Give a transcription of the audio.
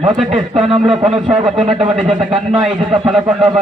మొదటి స్థానంలో కొనసాగుతున్నటువంటి జత కన్నా ఈ జత 11వ.